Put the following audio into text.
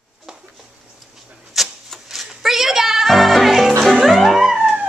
For you guys!